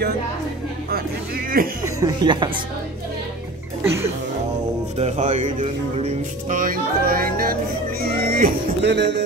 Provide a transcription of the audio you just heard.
Yes. Auf der Heiden blüht ein kleinen Schnee.